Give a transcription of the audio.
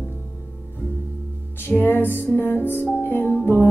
Chestnuts in